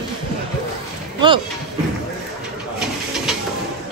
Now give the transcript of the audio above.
Whoa.